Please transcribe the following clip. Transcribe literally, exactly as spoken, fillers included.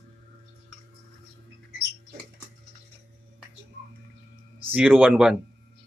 zero one one.